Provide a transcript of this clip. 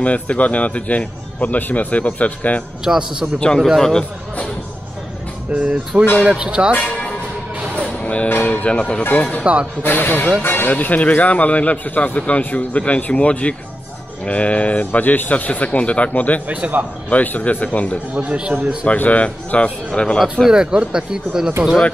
My z tygodnia na tydzień podnosimy sobie poprzeczkę. Czasy sobie poprawiają. Ciągły progres. Twój najlepszy czas? Gdzie na torze tu? Tak, tutaj na torze. Ja dzisiaj nie biegałem, ale najlepszy czas wykręcił młodzik. 23 sekundy, tak młody? 22. 22 sekundy. 22 sekundy. Także czas rewelacja. A twój rekord taki tutaj na torze?